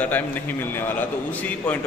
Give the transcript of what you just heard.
Time नहीं मिलने वाला। तो उसी पॉइंट।